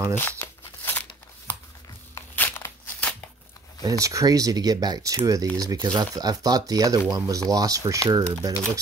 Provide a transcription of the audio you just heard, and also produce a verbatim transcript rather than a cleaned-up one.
Honest. And it's crazy to get back two of these because I, th- I thought the other one was lost for sure, but it looks